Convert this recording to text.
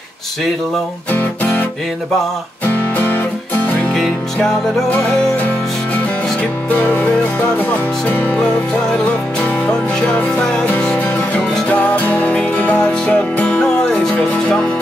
Sit alone in a bar, drinking Scarlett O'Hare's. Skip the rails by the boxing gloves. I love to punch out flags. Don't startle me by sudden noise, 'cause I'll stomp.